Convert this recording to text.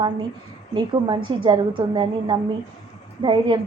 నీకు మంచి జరుగుతుందని నమ్మి ధైర్యం.